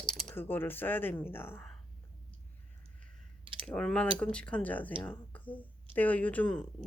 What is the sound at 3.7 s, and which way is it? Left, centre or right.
Speech, centre.